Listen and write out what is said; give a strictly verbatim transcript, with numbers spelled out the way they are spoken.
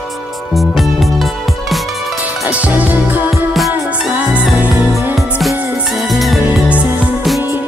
I should've called him by his last name. It's been seven weeks and we.